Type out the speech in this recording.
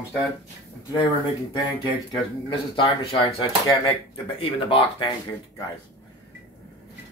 Homestead. And today we're making pancakes because Mrs. Diamondshine said she can't make even the box pancakes, guys.